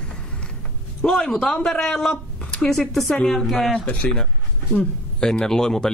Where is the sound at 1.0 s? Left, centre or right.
Left.